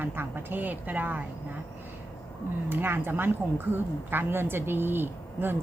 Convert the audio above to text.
านต่างประเทศก็ได้นะ งานจะมั่นคงขึ้น การเงินจะดี เงิน